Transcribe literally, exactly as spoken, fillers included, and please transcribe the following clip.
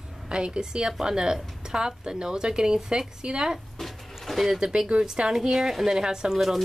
And you can see up on the top, the nodes are getting thick. See that? There's the big roots down here, and then it has some little